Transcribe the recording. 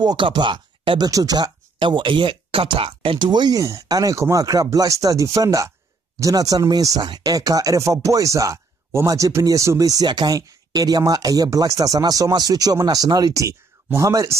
World Cup a ɛbɛtɔ dwa ɛwɔ ɛyɛ Qatar. Nti wei yɛ ane nkɔmɔ akra Black Stars defender Jonathan Mensah ɛka ɛrefa boys a wɔn agye panyin sɛ wɔn bɛsi akan ɛde ama ɛyɛ Black Stars anaasɛ wɔn aswitch wɔn nationality, Mohammed.